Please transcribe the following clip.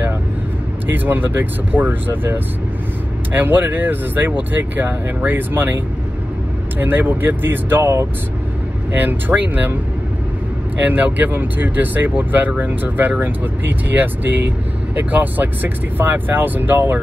He's one of the big supporters of this. And what it is, is they will take and raise money, and they will give these dogs and train them, and they'll give them to disabled veterans or veterans with PTSD. It costs like $65,000.